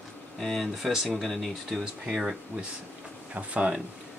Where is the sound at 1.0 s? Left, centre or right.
Centre.